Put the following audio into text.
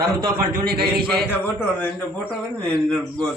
રમતો પણ જૂની કરી છે. ફોટો ને ફોટો ને.